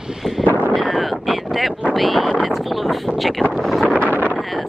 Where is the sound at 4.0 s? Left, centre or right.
Left.